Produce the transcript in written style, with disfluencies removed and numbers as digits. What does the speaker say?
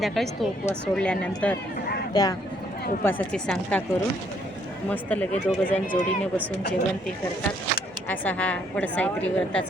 संध्याकाळीच तो उपवास सोडल्यानंतर त्या उपवासाची सांगता करून मस्त लगे दोघंजण जोडीने बसून जेवण ते करतात. असा हा वडसावित्री व्रताचा.